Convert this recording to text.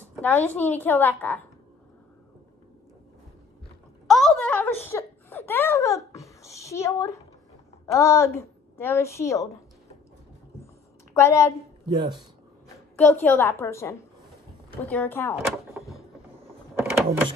Now I just need to kill that guy. Oh, they have a shield. Ugh, they have a shield. Granddad. Yes. Go kill that person with your account. I'll just